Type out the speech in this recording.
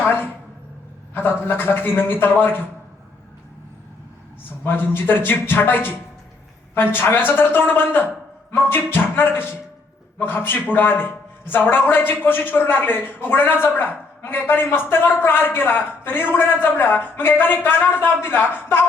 आले हातात लखलखती नंगी तलवार घेऊन. संभाजींची तर जीभ छाटायची, पण छाव्याचं तर तोंड बंद. मग जीभ छाटणार कशी? मग हपशी पुढे आले, जबडा उघडायची कोशिश करू लागले, उघडेना जबडा. मग एकाने मस्तकावर प्रहार केला तरी उघडेना जबडा. मग एकाने कानावर दाब दिला, दाब.